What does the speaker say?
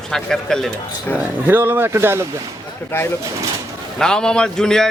সাক্ষাৎকার নেবে। হিরো আলমের একটা ডায়লগ দেন। একটা ডায়লগ। নাম আমার জুনিয়র।